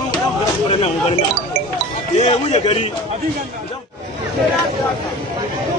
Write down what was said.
Za mu bar nan, mu bar nan. Eh, mu gari.